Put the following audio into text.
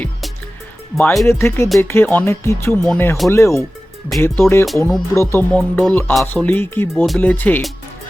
বাইরে থেকে দেখে অনেক কিছু মনে হলেও ভেতরে অনুব্রত মণ্ডল আসলেই কি বদলেছে?